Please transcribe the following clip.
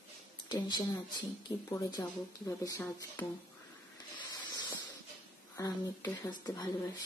Tension আছি, কি পরে যাব, কিভাবে সাজবো। আর আমি একটু সাজতে ভালোবাসি।